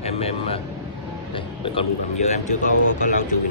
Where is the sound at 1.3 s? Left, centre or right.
Centre.